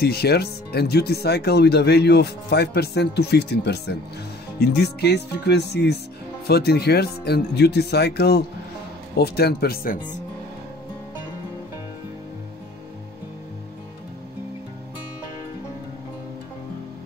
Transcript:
Hz and duty cycle with a value of 5% to 15%. In this case, frequency is 13 Hz and duty cycle of 10%.